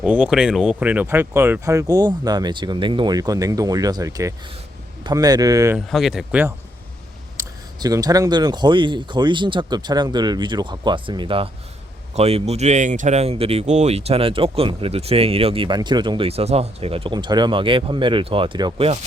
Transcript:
오거크레인을 오거크레인으로 팔 걸 팔고, 그다음에 지금 냉동 올릴 건 냉동 올려서 이렇게 판매를 하게 됐고요. 지금 차량들은 거의 신차급 차량들 위주로 갖고 왔습니다. 거의 무주행 차량들이고 이 차는 조금 그래도 주행 이력이 10,000km 정도 있어서 저희가 조금 저렴하게 판매를 도와드렸고요.